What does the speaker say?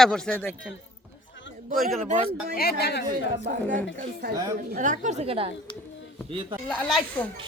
পড়ছে দেখেন কই গেল বল। রাগ করছে কেডা? লাইট কম।